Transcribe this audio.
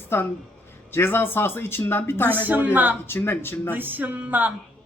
Ceza sahası içinden bir tane gol ya. Dışından. İçinden içinden. Dışından.